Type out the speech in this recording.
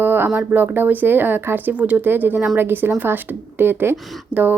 আমার ব্লগটা হয়েছে খার্চি পুজোতে, যেদিন আমরা গেছিলাম ফার্স্ট ডেতে। তো।